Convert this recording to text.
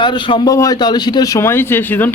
আর সম্ভব হয় তাহলে শীতের সময়ই যে সিজন।